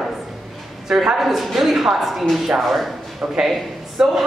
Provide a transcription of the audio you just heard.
So you're having this really hot steamy shower, okay? So